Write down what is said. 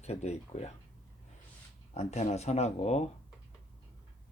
이렇게 되어 있고요. 안테나 선하고.